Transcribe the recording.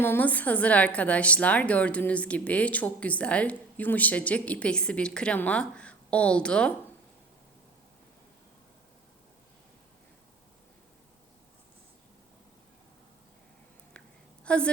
Kremamız hazır arkadaşlar. Gördüğünüz gibi çok güzel, yumuşacık, ipeksi bir krema oldu. Hazır.